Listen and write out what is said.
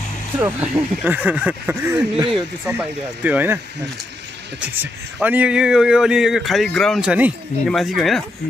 मेरै हो त्यो सब आइडियाहरू। त्यो होइन, ठिक छ। अनि यो अलि यो खालि ग्राउन्ड छ नि यो माथिको होइन?